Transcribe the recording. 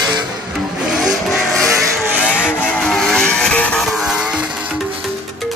(no speech)